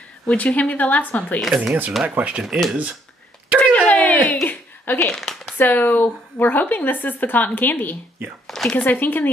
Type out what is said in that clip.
Would you hand me the last one, please? And the answer to that question is turkey leg! Okay, so we're hoping this is the cotton candy. Yeah. Because I think in the